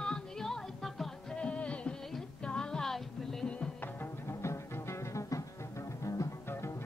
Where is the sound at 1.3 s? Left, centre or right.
Centre.